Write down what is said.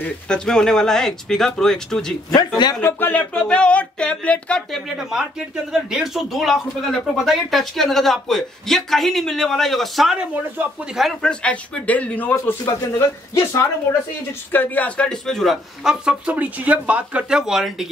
Touch में होने वाला है HP का pro X2G। Laptop का लैपटॉप है और टैबलेट का टैबलेट है। मार्केट के अंदर 150-2 लाख रुपए का लैपटॉप आता है, ये टच के अंदर आपको ये कहीं नहीं मिलने वाला है। सारे मॉडल जो आपको दिखाए ना friends, HP, Dell, Lenovo, Toshiba के अंदर ये सारे मॉडल है, ये जिसका भी आज का डिस्प्ले जुड़ा। अब सबसे बड़ी चीज है, बात करते हैं वारंटी की।